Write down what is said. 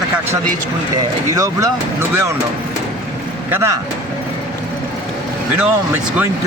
కక్ష తీర్చుకుంటే ఈ లోపల నువ్వే ఉండవు కదా. It's going to.